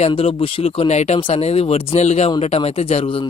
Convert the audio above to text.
అందులో బుష్లు కొన్ని ఐటమ్స్ అనేది ఒరిజినల్ గా ఉండటం అయితే జరుగుతుంది.